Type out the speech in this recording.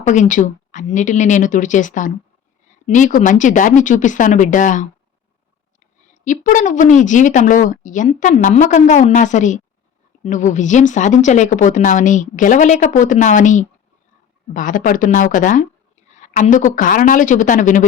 అప్పగించు, అన్నిటిని నేను తుడిచేస్తాను. నీకు మంచి దారిని చూపిస్తాను బిడ్డా. ఇప్పుడు నువ్వు నీ జీవితంలో ఎంత నమ్మకంగా ఉన్నా సరే నువ్వు విజయం సాధించలేకపోతున్నావని, గెలవలేకపోతున్నావని బాధపడుతున్నావు కదా. అందుకు కారణాలు చెబుతాను విను.